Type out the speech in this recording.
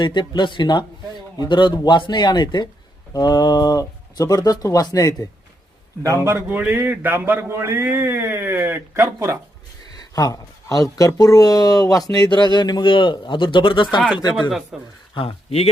ಐತೆ. ಪ್ಲಸ್ ಹಿನ ಇದರದ್ದು ವಾಸನೆ ಏನೈತೆ, ಜಬರ್ದಸ್ತ್ ವಾಸನೆ ಐತೆ. ಡಾಂಬರ್ ಗೋಳಿ, ಡಾಂಬರ್ ಗೋಳಿ, ಕರ್ಪೂರ. ಹಾ, ಅದು ಕರ್ಪೂರ ವಾಸನೆ ಇದ್ರಾಗ ನಿಮಗೆ ಅದು ಜಬರ್ದಸ್ತ್ ಅನ್ಸಲ್ತೈತಿ. ಜಬರ್ದಸ್ತ್ ಅದ. ಹಾ, ಈಗ.